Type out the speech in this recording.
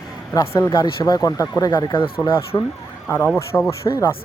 রাসেল গাড়ি সেবায় কন্ট্যাক্ট করে গাড়ির কাছে চলে আসুন। আর অবশ্যই অবশ্যই।